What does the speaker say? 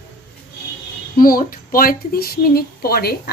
মোট 35 মিনিট পরে।